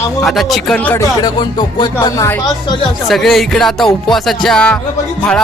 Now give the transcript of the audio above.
आता चिकन कडे इकडे कोण टोकवत पण नाही. सगळे इकडे आता उपवासाच्या फळा.